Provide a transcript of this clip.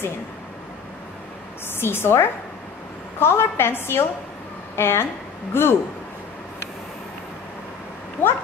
Scissor, color pencil, and glue. What